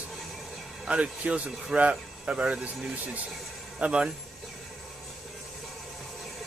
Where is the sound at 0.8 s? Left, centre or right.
Right.